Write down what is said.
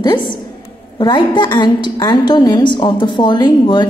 This, write the antonyms of the following words.